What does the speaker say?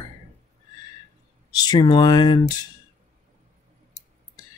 Streamlined.